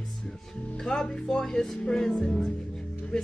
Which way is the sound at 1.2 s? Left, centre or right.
Centre.